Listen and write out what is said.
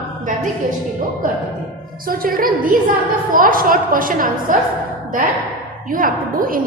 वैदिक as के लोग करते थे। So children, these are the 4 short question answers that you have to do in.